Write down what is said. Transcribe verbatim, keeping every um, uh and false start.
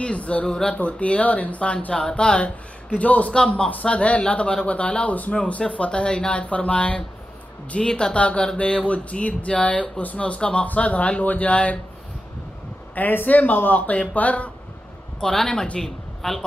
ज़रूरत होती है और इंसान चाहता है कि जो उसका मकसद है अल्लाह तबारक व तआला उसमें उसे फ़तह इनायत फ़रमाए, जीत अता कर दे, वो जीत जाए, उसमें उसका मकसद हल हो जाए। ऐसे मौक़े पर कुरान मजीद।